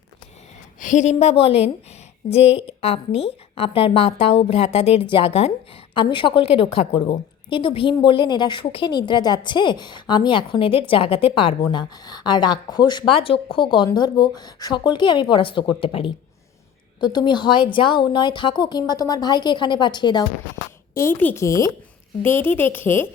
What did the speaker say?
হিড়িম্বা বলেন যে আপনি আপনার মাতা ও ভ্রাতাদের জাগান, আমি সকলকে রক্ষা করব। কিন্তু ভীম বললেন, এরা সুখে নিদ্রা যাচ্ছে, আমি এখন এদের জাগাতে পারবো না। আর রাক্ষস বা যক্ষ গন্ধর্ব সকলকেই আমি পরাস্ত করতে পারি। তো তুমি হয় যাও, নয় থাকো, কিংবা তোমার ভাইকে এখানে পাঠিয়ে দাও। এইদিকে দেরি দেখে।